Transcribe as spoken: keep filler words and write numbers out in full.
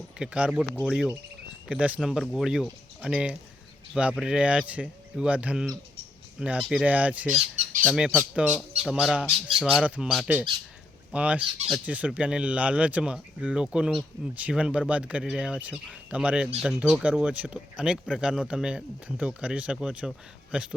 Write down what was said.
કે કાર્બોટ ગોળીઓ કે દસ નંબર ગોળીઓ અને વાપરી રહ્યા છે, યુવાધનને આપી રહ્યા છે. તમે ફક્ત તમારા સ્વાર્થ માટે પાંચ પચીસ રૂપિયાની લાલચમાં લોકોનું જીવન બરબાદ કરી રહ્યા છો. તમારે ધંધો કરવો છે તો અનેક પ્રકારનો તમે ધંધો કરી શકો છો. વસ્તુ.